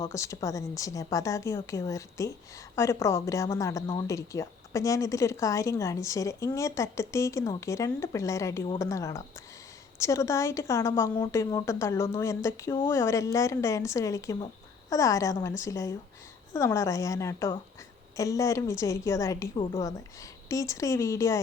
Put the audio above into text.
August 15-ന് പതാകയൊക്കെ ഉയർത്തി ആ ഒരു പ്രോഗ്രാം നടന്നുകൊണ്ടിരിക്കുക. അപ്പം ഞാൻ ഇതിലൊരു കാര്യം കാണിച്ചു തരാം. ഇങ്ങേ തറ്റത്തേക്ക് നോക്കി രണ്ട് പിള്ളേർ അടി കൂടുന്ന കാണാം. ചെറുതായിട്ട് കാണുമ്പോൾ അങ്ങോട്ടും ഇങ്ങോട്ടും തള്ളുന്നു, എന്തൊക്കെയോ അവരെല്ലാവരും ഡാൻസ് കളിക്കുമ്പോൾ അതാരാന്ന് മനസ്സിലായോ? അത് നമ്മളെ റയാനാട്ടോ. എല്ലാവരും വിചാരിക്കും അത് അടി കൂടുവാന്ന്. ടീച്ചർ ഈ വീഡിയോ.